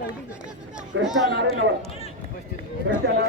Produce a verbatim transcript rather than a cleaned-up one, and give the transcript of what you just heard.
Krishna Narayan. Krishna.